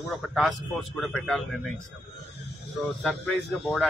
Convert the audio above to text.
కూడా ఒక task force కూడా పెట్టాలని నిర్ణయించాం. సో సర్ప్రైజ్గా బోడా.